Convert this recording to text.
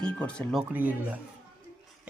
কি করছে লোকরি এগুলা?